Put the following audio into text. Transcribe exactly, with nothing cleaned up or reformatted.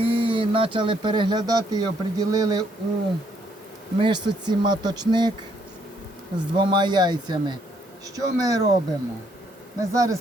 І почали переглядати і оприділили у мисочці маточник з двома яйцями. Що ми робимо? Ми зараз